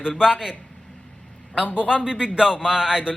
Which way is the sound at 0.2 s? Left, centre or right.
Right.